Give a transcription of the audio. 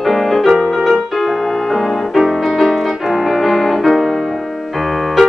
(no speech)